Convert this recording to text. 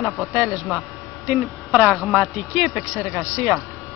Αποτέλεσμα την πραγματική επεξεργασία.